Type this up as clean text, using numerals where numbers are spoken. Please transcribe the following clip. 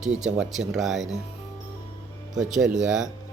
ที่จังหวัดเชียงรายนะ เพื่อช่วยเหลือ